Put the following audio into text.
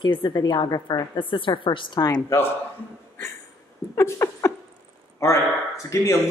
Excuse the videographer. This is her first time. No. All right, so give me a